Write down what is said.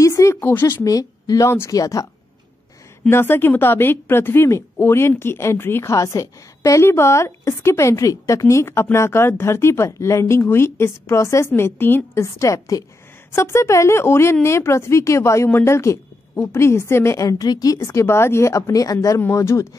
तीसरी कोशिश में लॉन्च किया था। नासा के मुताबिक पृथ्वी में ओरियन की एंट्री खास है। पहली बार स्किप एंट्री तकनीक अपनाकर धरती पर लैंडिंग हुई। इस प्रोसेस में 3 स्टेप थे। सबसे पहले ओरियन ने पृथ्वी के वायुमंडल के ऊपरी हिस्से में एंट्री की। इसके बाद यह अपने अंदर मौजूद